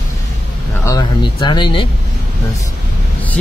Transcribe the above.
अब हामी चाँडै नै।